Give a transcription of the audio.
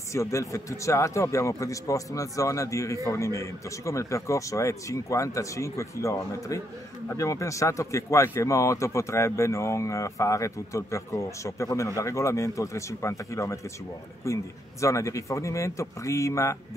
Del Fettucciato abbiamo predisposto una zona di rifornimento. Siccome il percorso è 55 km, abbiamo pensato che qualche moto potrebbe non fare tutto il percorso, perlomeno da regolamento oltre i 50 km ci vuole. Quindi zona di rifornimento prima